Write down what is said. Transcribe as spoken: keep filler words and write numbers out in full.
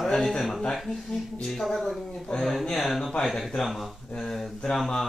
Dali temat, tak? Nic, nic, nic ciekawego nie podał. E, nie, no pajdak, drama. E, drama.